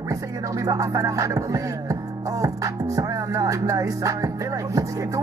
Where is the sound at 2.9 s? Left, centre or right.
Right.